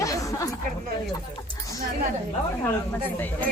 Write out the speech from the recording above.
मस्त आहे.